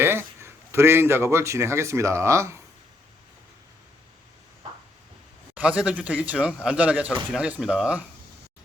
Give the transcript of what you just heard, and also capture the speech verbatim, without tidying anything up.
드레인 작업을 진행하겠습니다. 다세대 주택 이 층 안전하게 작업 진행하겠습니다.